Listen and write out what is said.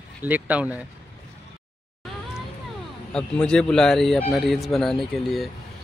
Lake town है। अब मुझे बुला रही है अपना रील्स बनाने के लिए।